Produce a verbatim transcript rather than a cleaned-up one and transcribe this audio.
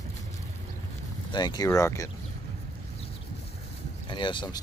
Thank you, Rocket. And yes, I'm